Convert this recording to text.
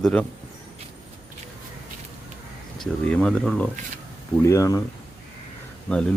മധുരം, ചെറിയ മധുരമുള്ളൂ, പുളിയാണ്. എന്നാലും.